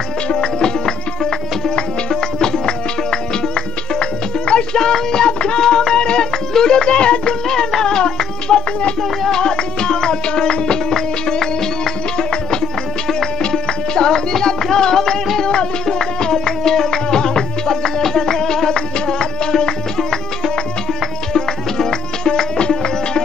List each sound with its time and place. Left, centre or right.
0.3 s music: centre
7.4 s music: centre